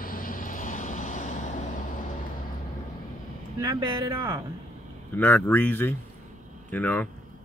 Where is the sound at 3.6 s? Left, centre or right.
Centre.